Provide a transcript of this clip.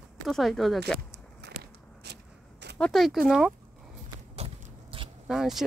と咲いとるだけ。また行くの？何週。